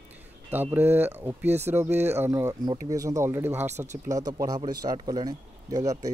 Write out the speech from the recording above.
ତାପରେ ଓପିଏସ୍ସିର ବି ନୋଟିଫିକେସନ୍ ତ ଅଲରେଡ଼ି ବାହାରି ସାରିଛି, ପିଲା ତ ପଢ଼ାପଢ଼ି ଷ୍ଟାର୍ଟ କଲେଣି 2023।